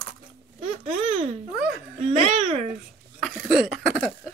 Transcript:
Mm-mm. Manners.